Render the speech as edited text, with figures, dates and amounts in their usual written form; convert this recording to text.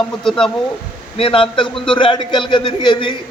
నమ్ముతున్నాము. నేను అంతకుముందు రాడికల్గా తిరిగేది.